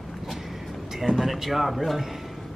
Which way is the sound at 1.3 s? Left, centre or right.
Centre.